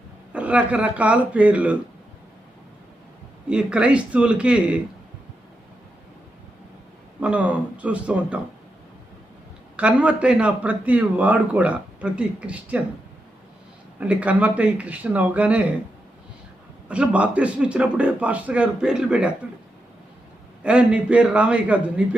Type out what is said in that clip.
రకరకాల పేర్లు ఈ క్రైస్తవులకి మనం చూస్తూ ఉంటాం. కన్వర్ట్ అయిన ప్రతి వాడు కూడా, ప్రతి క్రిస్టియన్ అంటే కన్వర్ట్ అయ్యి క్రిస్టియన్ అవగానే అసలు బాప్తిసం ఇచ్చినప్పుడే పాస్టర్ గారు పేర్లు పెట్టేస్తాడు. ఏ నీ పేరు రామయ్య కాదు, నీ